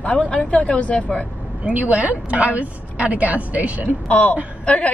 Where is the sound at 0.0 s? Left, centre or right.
Left.